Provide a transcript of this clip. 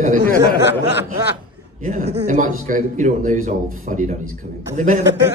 Yeah, they just Yeah. They might just go, we don't want those old fuddy-duddies coming. Well, they might have a